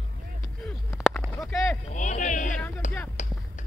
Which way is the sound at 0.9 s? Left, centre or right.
Centre.